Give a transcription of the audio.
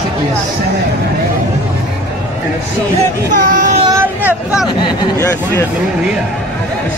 Yes, yes. They're all here.